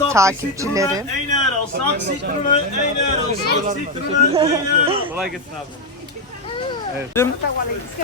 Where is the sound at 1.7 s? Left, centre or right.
Right.